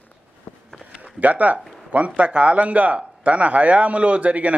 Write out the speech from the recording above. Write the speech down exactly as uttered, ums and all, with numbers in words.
గత కొంతకాలంగా తన హయాములో జరిగిన.